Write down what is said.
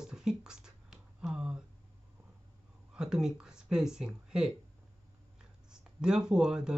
Fixed atomic spacing A. Therefore, the